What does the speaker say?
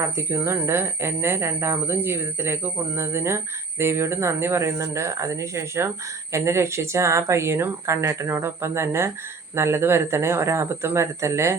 പ്രാർത്ഥിക്കുന്നുണ്ട്. എന്നെ രണ്ടാമതും ജീവിതത്തിലേക്ക് കൊണ്ടുവന്നതിന് ദേവിയോട് നന്ദി പറയുന്നുണ്ട്. അതിനുശേഷം എന്നെ രക്ഷിച്ച ആ പയ്യനും കണ്ണേട്ടനോടൊപ്പം തന്നെ നല്ലത് വരുത്തണേ, ഒരാപത്തും വരുത്തല്ലേ.